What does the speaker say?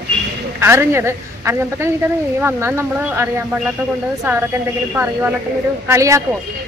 അറിഞ്ഞത്. അറിഞ്ഞപ്പോൾ തന്നെ എനിക്കത് ഇനി വന്നാൽ നമ്മൾ അറിയാൻ പാടില്ലാത്ത കൊണ്ട് സാറൊക്കെ എന്തെങ്കിലും പറയുക എന്നൊക്കെ ഒരു കളിയാക്കുമോ.